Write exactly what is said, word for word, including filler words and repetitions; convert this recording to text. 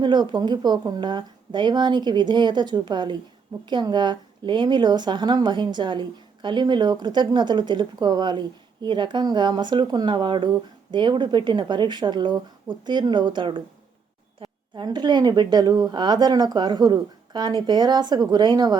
లేమిలో పొంగిపోకుండా దైవానికి విధేయత చూపాలి. ముఖ్యంగా లేమిలో సహనం వహించాలి. కలిమిలో కృతజ్ఞతలు తెలుపుకోవాలి. ఈ రకంగా మసలుకున్నవాడు దేవుడు పెట్టిన పరీక్షల్లో ఉత్తీర్ణుడవుతాడు. తండ్రిలేని బిడ్డలు ఆదరణకు అర్హులు. కాని పేరాసకు గురైన.